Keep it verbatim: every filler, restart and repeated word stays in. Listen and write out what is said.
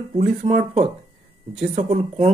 Police মারফত যে সকল।